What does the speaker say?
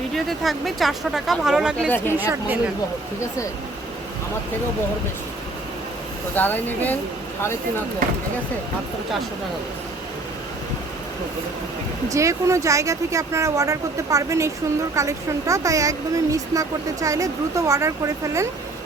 ভিডিওতে থাকবে 400 টাকা। ভালো লাগলে স্ক্রিনশট দিয়ে নেন। বহর, ঠিক আছে, আমার থেকেও বহর বেশি। তো যারাই নেবেন 3.5 হাত বহর, ঠিক আছে, মাত্র 400 টাকা করে। যে কোনো জায়গা থেকে আপনারা অর্ডার করতে পারবেন এই সুন্দর কালেকশনটা, তাই একদমই মিস না করতে চাইলে দ্রুত অর্ডার করে ফেলেন।